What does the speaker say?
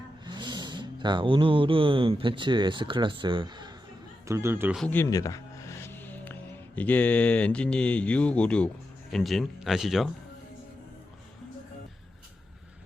자, 오늘은 벤츠 S클래스 222 후기입니다. 이게 엔진이 656 엔진 아시죠?